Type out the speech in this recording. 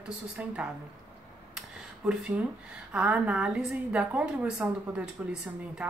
Sustentável. Por fim, a análise da contribuição do poder de polícia ambiental.